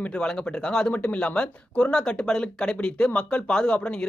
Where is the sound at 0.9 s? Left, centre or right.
Left.